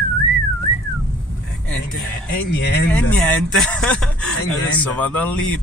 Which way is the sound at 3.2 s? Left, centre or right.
Centre.